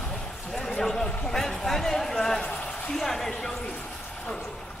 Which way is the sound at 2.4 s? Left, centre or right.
Left.